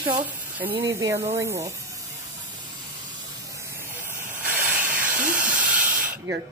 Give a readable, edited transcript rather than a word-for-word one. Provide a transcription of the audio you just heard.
And you need to be on the lingual. You're